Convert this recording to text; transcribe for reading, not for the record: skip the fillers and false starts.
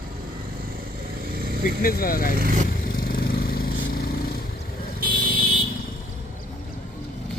Fitness बघा काय.